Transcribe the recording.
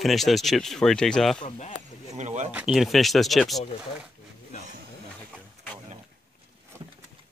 Finish those chips before he takes off. I'm gonna what? You gonna finish those chips? No. No, heck no. Oh, no.